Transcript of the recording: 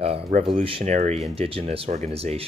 revolutionary indigenous organization.